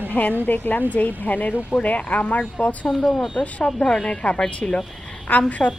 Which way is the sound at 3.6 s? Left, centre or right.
Centre.